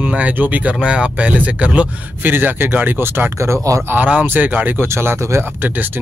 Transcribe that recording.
है, जो भी करना है आप पहले से कर लो, फिर जाके गाड़ी को स्टार्ट करो और आराम से गाड़ी को चलाते हुए अपने डेस्टिनेशन।